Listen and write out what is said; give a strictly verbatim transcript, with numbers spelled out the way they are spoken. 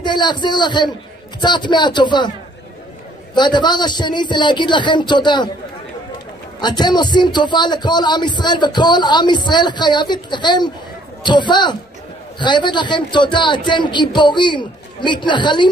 כדי להחזיר לכם קצת מהטובה. והדבר השני זה להגיד לכם תודה. אתם עושים טובה לכל עם ישראל, וכל עם ישראל חייבת לכם טובה. חייבת לכם תודה, אתם גיבורים, מתנחלים.